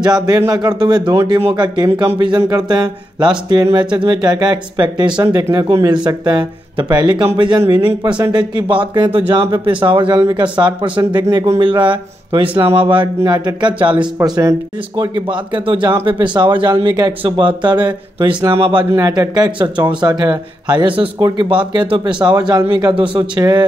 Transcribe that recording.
ज़्यादा देर न करते हुए दोनों टीमों का टीम कंपेरिजन करते हैं। लास्ट 10 मैचेज में क्या क्या एक्सपेक्टेशन देखने को मिल सकते हैं। तो पहली comparison winning percentage की बात करें तो जहां पे पेशावर ज़ाल्मी का 60% देखने को मिल रहा है तो इस्लामाबाद यूनाइटेड का 40%। स्कोर की बात करें तो जहां पे पेशावर जालमी का 172 है तो इस्लामाबाद यूनाइटेड का 164 है। हाईएस्ट स्कोर की बात करें तो पेशावर जालमी का 206 है।